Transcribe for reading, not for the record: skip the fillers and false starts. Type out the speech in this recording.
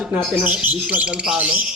Natin na visual gun follow.